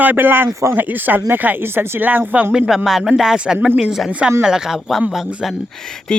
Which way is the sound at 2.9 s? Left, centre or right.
Centre.